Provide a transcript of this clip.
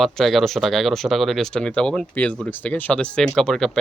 মাত্র 1100 টাকা। 1100 টাকা করে ড্রেসটা নিতে পারবেন পিএস বুটিক্স থেকে। সাথে সেম কাপড় একটা।